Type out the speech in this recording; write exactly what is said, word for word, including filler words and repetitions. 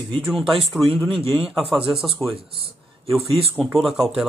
Vídeo não está instruindo ninguém a fazer essas coisas. Eu fiz com toda a cautela.